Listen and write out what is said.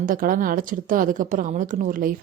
அந்த கடனை அடைச்சிடுத்தா அதுக்கப்புறம் அவனுக்குன்னு ஒரு லைஃப்.